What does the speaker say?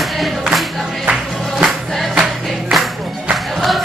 E no pitamento.